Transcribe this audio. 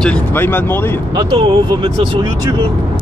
Bah, il m'a demandé. Attends, on va mettre ça sur YouTube. Hein.